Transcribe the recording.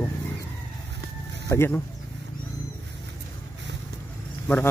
Ayan oh.